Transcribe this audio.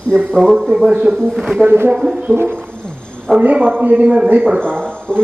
ये प्रवृत्ति की टीका देखी आपने शुरू। अब ये वाक्य यदि मैं नहीं पढ़ता तो।